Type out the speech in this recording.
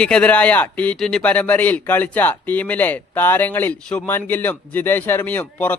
ക്കെതിരായ T20 പരമ്പരയിൽ കളിച്ച ടീമിലെ താരങ്ങളിൽ ശുഭ്മാൻ ഗില്ലും ജിതേഷ് ശർമ്മയും.